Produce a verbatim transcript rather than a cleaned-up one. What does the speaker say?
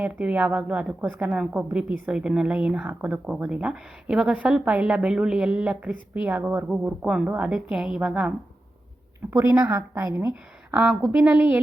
ಇರ್ತೀವಿ ಯಾವಾಗಲೂ, ಅದಕ್ಕೋಸ್ಕರ ನಾನು ಕೊಬ್ಬರಿ ಪೀಸು ಇದನ್ನೆಲ್ಲ ಏನು ಹಾಕೋದಕ್ಕೆ ಹೋಗೋದಿಲ್ಲ. ಇವಾಗ ಸ್ವಲ್ಪ ಎಲ್ಲ ಬೆಳ್ಳುಳ್ಳಿ ಎಲ್ಲ ಕ್ರಿಸ್ಪಿ ಆಗೋವರೆಗೂ ಹುರ್ಕೊಂಡು ಅದಕ್ಕೆ ಇವಾಗ ಪುರಿನ ಹಾಕ್ತಾಯಿದ್ದೀನಿ. ಗುಬ್ಬಿನಲ್ಲಿ.